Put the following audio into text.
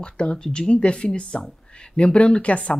Portanto, de indefinição. Lembrando que essa